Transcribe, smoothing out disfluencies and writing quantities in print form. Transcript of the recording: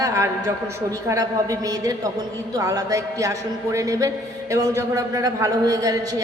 আর যখন শরীর খারাপ হবে মেয়েদের, তখন কিন্তু আলাদা একটি আসন করে নেবেন এবং যখন আপনারা ভালো হয়ে গেলেন সেই